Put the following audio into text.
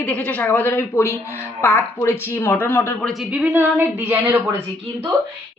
দেখেছো শাখা বাঁদর আমি পরি, পাত পরেছি, মটর মটর পরেছি, বিভিন্ন ধরনের ডিজাইনেরও পরেছি, কিন্তু।